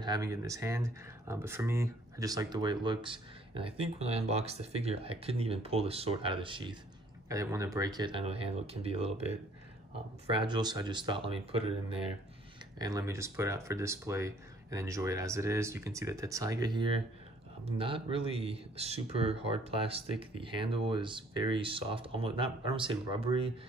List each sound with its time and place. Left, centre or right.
0.0 s speech: centre
10.3 s speech: centre